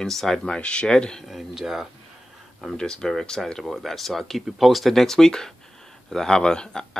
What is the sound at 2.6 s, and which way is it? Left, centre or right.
Speech, centre.